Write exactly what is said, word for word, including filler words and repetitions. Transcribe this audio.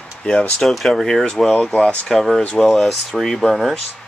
You have a stove cover here as well, glass cover, as well as three burners.